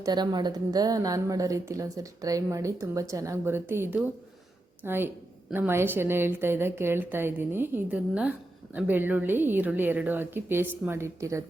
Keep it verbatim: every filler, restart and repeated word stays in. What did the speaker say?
ಈ ಥರ ಮಾಡೋದ್ರಿಂದ ನಾನು ಮಾಡೋ ರೀತಿಲಿ ಒಂದ್ಸರಿ ಟ್ರೈ ಮಾಡಿ, ತುಂಬ ಚೆನ್ನಾಗಿ ಬರುತ್ತೆ ಇದು. ನಮ್ಮ ಮಹೇಶ್ ಏನೋ ಹೇಳ್ತಾ ಇದ್ದ, ಕೇಳ್ತಾ ಇದ್ದೀನಿ. ಇದನ್ನು ಬೆಳ್ಳುಳ್ಳಿ, ಈರುಳ್ಳಿ ಎರಡು ಹಾಕಿ ಪೇಸ್ಟ್ ಮಾಡಿಟ್ಟಿರೋದು.